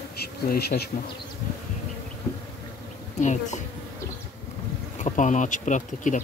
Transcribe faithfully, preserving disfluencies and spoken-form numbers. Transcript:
İşimize iş açma. Evet. Kapağını açık bıraktık. iki dakika.